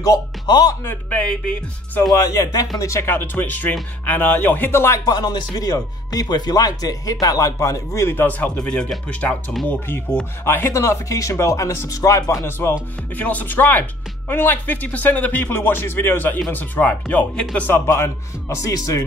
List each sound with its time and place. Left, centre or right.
0.5 s speech: left
1.1 s speech: centre
2.1 s speech: left
2.8 s speech: left
3.1 s speech: left
5.0 s speech: left
8.1 s speech: left
8.5 s speech: centre
9.7 s speech: left
10.7 s speech: left
11.9 s speech: left
12.4 s speech: left
17.8 s speech: left
18.7 s speech: left